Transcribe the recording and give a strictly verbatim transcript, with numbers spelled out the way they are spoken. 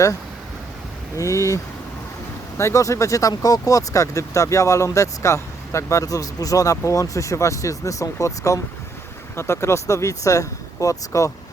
I najgorzej będzie tam koło Kłodzka, gdy ta Biała Lądecka tak bardzo wzburzona połączy się właśnie z Nysą Kłodzką. No to Krosnowice, Kłodzko.